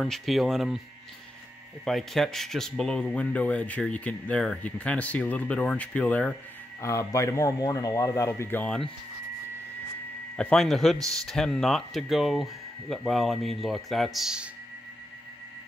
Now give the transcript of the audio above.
Orange peel in them. If I catch just below the window edge here, you can kind of see a little bit of orange peel there. By tomorrow morning, a lot of that'll be gone. I find the hoods tend not to go, well, I mean, look, that's